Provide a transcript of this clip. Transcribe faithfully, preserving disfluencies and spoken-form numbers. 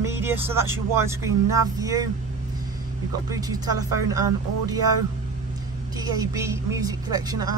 Media, so that's your widescreen nav view. You've got Bluetooth telephone and audio, D A B music collection.